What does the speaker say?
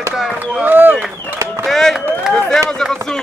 את האירוע הזה, אוקיי? וזה מה שחשוב.